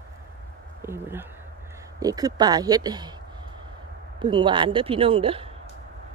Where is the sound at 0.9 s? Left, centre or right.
Centre.